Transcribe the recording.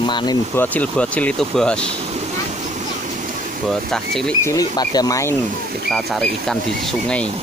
Manin bocil-bocil itu, bos. Bocah cilik-cilik pada main. Kita cari ikan di sungai.